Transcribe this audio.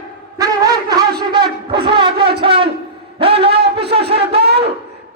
তিনি ঐতিহাসিক এক ঘোষণা দিয়েছেন, হে নরপিশাচের দল।